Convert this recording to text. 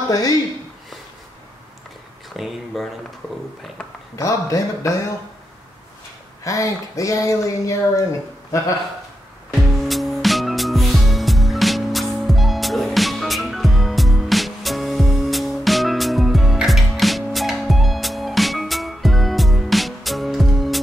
The heat. Clean burning propane. God damn it, Dale. Hank, the alien urine. Really good compression.